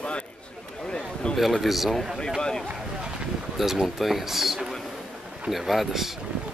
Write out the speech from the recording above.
Uma bela visão das montanhas nevadas.